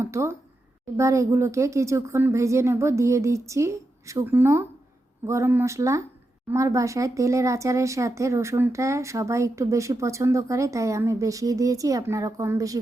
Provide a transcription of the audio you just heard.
মতো। এবার এগুলোকে কিছুক্ষণ ভেজে নেব। দিয়ে দিচ্ছি শুকনো গরম মশলা। আমার বাসায় তেলের আচারের সাথে রসুনটা সবাই একটু বেশি পছন্দ করে, তাই আমি বেশি দিয়েছি, আপনারা কম বেশি।